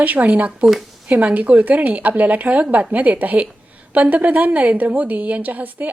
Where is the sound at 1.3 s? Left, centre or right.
Right.